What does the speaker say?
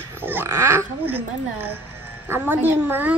Ayah. Kamu di mana? Kamu di mana?